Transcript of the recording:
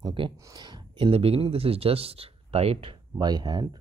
Okay, in the beginning this is just tight by hand.